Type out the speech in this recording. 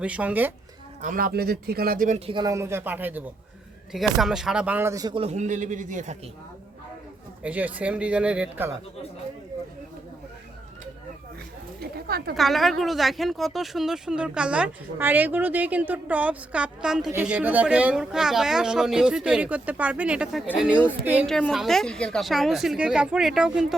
সঙ্গে আমরা আপনাদের ঠিকানা দেবেন, ঠিকানা অনুযায়ী পাঠিয়ে দেবো, ঠিক আছে? আমরা সারা বাংলাদেশে কোনো হোম ডেলিভারি দিয়ে থাকি। এই যে সেম ডিজাইনের রেড কালার। কালারগুলো দেখেন কত সুন্দর সুন্দর কালার। আর এগুলো দিয়ে কিন্তু টপস, কাপ্তান থেকে শুরু করে বোরখা, আবায়া সবকিছু তৈরি করতে পারবেন। এটা থাকছে নিউজ প্রিন্টের মধ্যে, সামু সিল্কের কাপড়। এটাও কিন্তু।